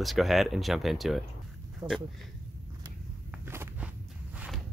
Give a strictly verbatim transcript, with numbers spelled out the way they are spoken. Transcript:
Let's go ahead and jump into it.